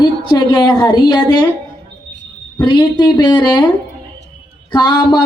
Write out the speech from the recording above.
ಇಚ್ಛೆಗೆ ಹರಿಯದೆ ಪ್ರೀತಿ ಬೇರೆ, ಕಾಮ.